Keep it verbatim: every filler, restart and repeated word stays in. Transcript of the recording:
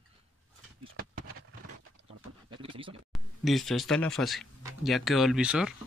Listo, esta es la fácil. Ya quedó el visor.